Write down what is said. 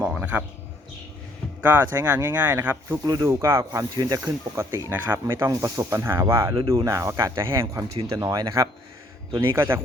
หมอกนะครับ ก็ใช้งานง่ายๆนะครับ ทุกฤดูก็ความชื้นจะขึ้นปกตินะครับ ไม่ต้องประสบปัญหาว่าฤดูหนาวอากาศจะแห้งความชื้นจะน้อยนะครับ ตัวนี้ก็จะ